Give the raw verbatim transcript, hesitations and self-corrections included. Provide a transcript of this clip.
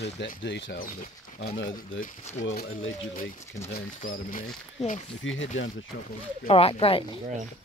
Heard that detail, but I know that the oil allegedly contains vitamin E. Yes. If you head down to the shop, I'll just grab All right, great. Ground.